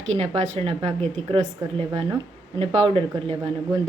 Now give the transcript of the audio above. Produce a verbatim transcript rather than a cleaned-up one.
બાકીના પાછળના ભાગેથી ક્રશ કરી લેવાનો અને પાવડર કરી લેવાનો ગુંદર.